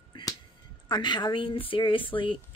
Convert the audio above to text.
I'm having seriously